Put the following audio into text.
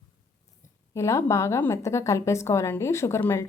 ఇలా బాగా మెత్తగా కలిపేసుకోవాలండి. Sugar melt.